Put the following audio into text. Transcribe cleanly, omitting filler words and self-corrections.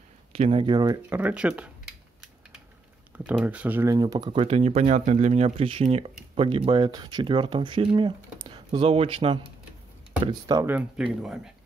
Киногерой Рэтчет, который, к сожалению, по какой-то непонятной для меня причине погибает в четвертом фильме заочно, представлен перед вами.